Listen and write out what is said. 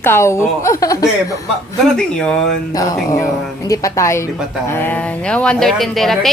Ikaw. Oh, hindi, darating yon. Darating yon. Hindi pa tayo. Hindi pa tayo. Ayan. Wonder Tindera. Ayan, Wonder.